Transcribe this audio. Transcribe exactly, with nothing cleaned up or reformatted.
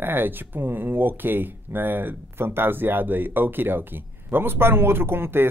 É, tipo um, um ok, né? Fantasiado aí. Okie dokie. Vamos para um outro contexto.